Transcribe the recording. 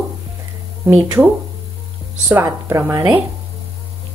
મીઠું સ્વાદ પ્રમાણે.